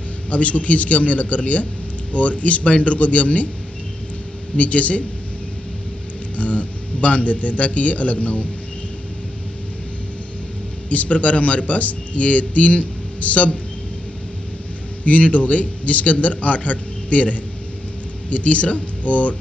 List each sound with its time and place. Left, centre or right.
0.3 s speech: left
4.6 s speech: left
6.3 s speech: left
10.9 s speech: left
15.0 s speech: left